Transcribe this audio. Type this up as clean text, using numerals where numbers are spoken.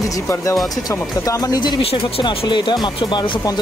Zipper দেওয়া আছে, চমৎকার। তো আমার নিজেরই বিশ্বাস হচ্ছে না আসলে এটা মাত্র 1250।